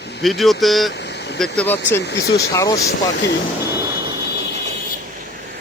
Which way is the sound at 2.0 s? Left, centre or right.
Left.